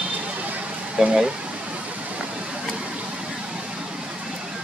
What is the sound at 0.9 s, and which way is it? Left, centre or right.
Speech, right.